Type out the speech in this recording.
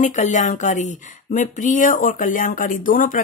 कल्याणकारी, मैं प्रिय और कल्याणकारी दोनों।